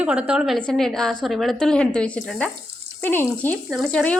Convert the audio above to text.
കുടത്തോളം വെളിച്ചെണ്ണ, സോറി, വെളുത്തുള്ളി എടുത്ത് വെച്ചിട്ടുണ്ട്. പിന്നെ ഇഞ്ചിയും നമ്മൾ ചെറിയ.